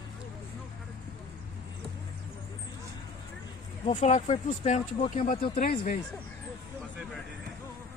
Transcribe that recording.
Vou falar que foi pros pênaltis, o Boquinha bateu 3 vezes.